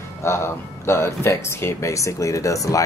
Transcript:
The effects kit basically that does the light.